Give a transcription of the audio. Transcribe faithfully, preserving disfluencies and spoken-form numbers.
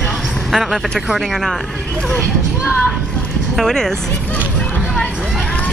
I don't know if it's recording or not. Oh, it is.